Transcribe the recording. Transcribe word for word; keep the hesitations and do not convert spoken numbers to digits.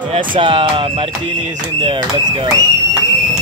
Yes, uh, Martini is in there. Let's go.